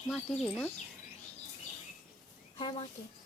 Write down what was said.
মাটিরই না? হ্যাঁ, মাটি।